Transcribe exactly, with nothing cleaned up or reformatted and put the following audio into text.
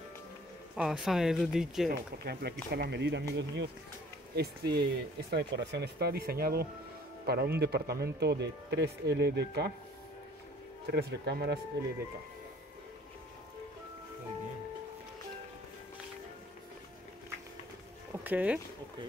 あ、スリーエルディーケー。 So, por ejemplo, aquí está la medida, amigos míos. Este, esta decoración está diseñado para un departamento de tres L D K, tres recámaras L D K. Muy bien. Ok. Ok.